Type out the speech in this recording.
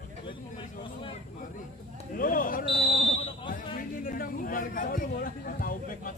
Ini nendang balik ke sono bola. Tahu back.